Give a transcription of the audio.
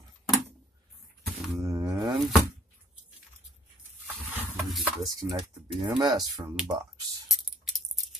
And then we can disconnect the BMS from the box.